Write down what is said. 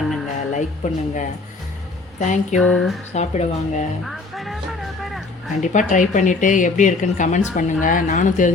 பண்ணுங்கள், லைக் பண்ணுங்கள். Thank you. சாப்பிட வாங்க. கண்டிப்பாக ட்ரை பண்ணிவிட்டு எப்படி இருக்குன்னு கமெண்ட்ஸ் பண்ணுங்கள். நானும் தெரிஞ்சு.